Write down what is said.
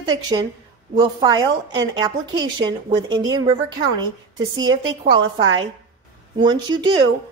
Eviction will file an application with Indian River County to see if they qualify. Once you do,